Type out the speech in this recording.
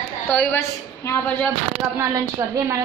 तो अभी बस यहाँ पर जो है अपना लंच कर दिया मैंने।